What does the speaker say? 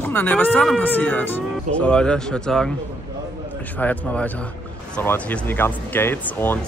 Was ist da denn passiert? So Leute, ich würde sagen, ich fahre jetzt mal weiter. So Leute, hier sind die ganzen Gates und